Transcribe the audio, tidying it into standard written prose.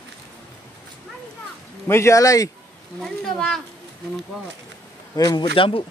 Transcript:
Meja alai. Ando, Bang. Weh, mambuat jambu.